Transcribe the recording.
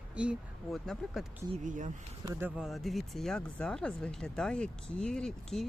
І от, наприклад, ківі я продавала. Дивіться, як зараз виглядає ківі.